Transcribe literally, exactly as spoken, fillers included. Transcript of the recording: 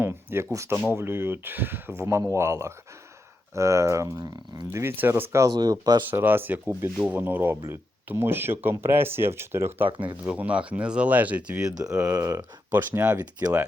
Яку встановлюють в мануалах. Е, дивіться, розказую перший раз, яку біду воно роблять. Тому що компресія в чотирьохтактних двигунах не залежить від е, поршня, від кілець.